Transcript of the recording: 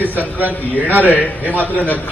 संक्रांत येणार आहे हे मात्र नक्की.